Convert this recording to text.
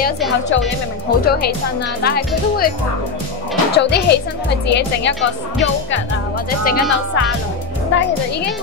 有時候做嘢明明好早起身啦，但係佢都會早啲起身去自己整一個 yogurt 啊，或者整一兜沙律。但係其實已經。